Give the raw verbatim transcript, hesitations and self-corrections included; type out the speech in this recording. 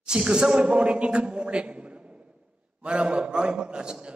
Si kasang wi bong ri ning khamo le mara ma brai ma la sina.